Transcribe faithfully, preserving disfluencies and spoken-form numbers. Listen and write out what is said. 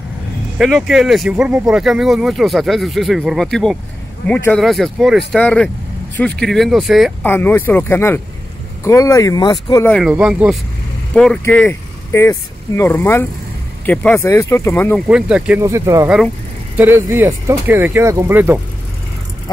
Es lo que les informo por acá, amigos nuestros, a través de Suceso Informativo. Muchas gracias por estar suscribiéndose a nuestro canal. Cola y más cola en los bancos, porque es normal que pase esto, tomando en cuenta que no se trabajaron tres días, toque de queda completo.